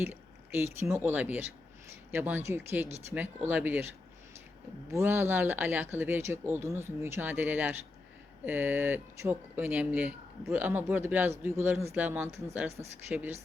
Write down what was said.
Dil eğitimi olabilir. Yabancı ülkeye gitmek olabilir. Buralarla alakalı verecek olduğunuz mücadeleler çok önemli. Ama burada biraz duygularınızla mantığınız arasında sıkışabilirsiniz.